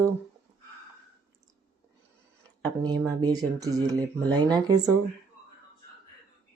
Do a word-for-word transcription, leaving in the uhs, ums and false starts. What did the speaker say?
આપણે એમાં બે ચમચી જેટલી મલાઈ નાખીશું.